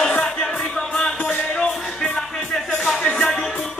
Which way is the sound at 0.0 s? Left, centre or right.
Left.